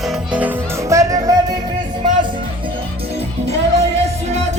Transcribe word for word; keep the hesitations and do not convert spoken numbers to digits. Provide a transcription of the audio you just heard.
Merry Merry Christmas. बोलो यीशु.